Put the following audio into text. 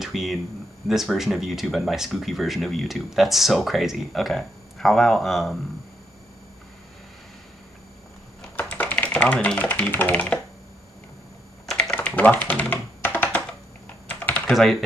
Between this version of YouTube and my spooky version of YouTube. That's so crazy. Okay. How about, how many people roughly, because